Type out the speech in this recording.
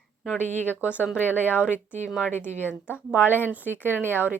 ನೋಡಿ, ಈಗ ಕೋಸಂಬರಿ ಎಲ್ಲ ಯಾವ ರೀತಿ ಮಾಡಿದ್ದೀವಿ ಅಂತ, ಬಾಳೆಹಣ್ಣು ಸೀಕರಣೆ ಯಾವ ರೀತಿ.